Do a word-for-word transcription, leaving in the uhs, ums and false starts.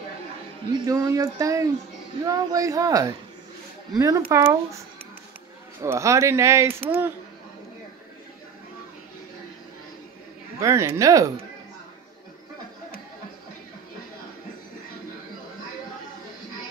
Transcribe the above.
You doing your thing. You always hot. Menopause. Or hot in the ass one. Burning up.